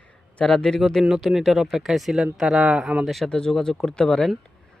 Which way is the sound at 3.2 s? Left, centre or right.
Centre.